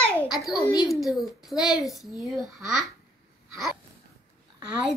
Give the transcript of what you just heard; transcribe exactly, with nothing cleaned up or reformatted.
I don't need to play with you, huh? Huh? I.